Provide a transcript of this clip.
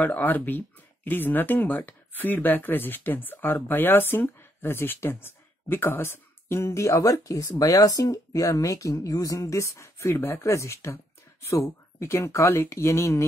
RB, it is nothing but feedback resistance or biasing resistance, because in the our case biasing we are making using this feedback resistor. So we can call it any name.